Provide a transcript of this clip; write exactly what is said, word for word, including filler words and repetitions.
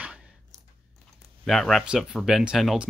That wraps up for Ben ten Ultimate.